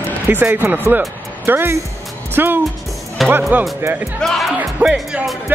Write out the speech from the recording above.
He said he finna flip. 3, 2, what was that? Wait.